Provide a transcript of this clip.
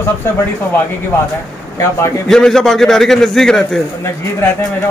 सबसे बड़ी सौभाग्य की बात है कि आप बांके ये हमेशा बांके बिहारी के नजदीक रहते हैं, नजदीक रहते हैं हमेशा।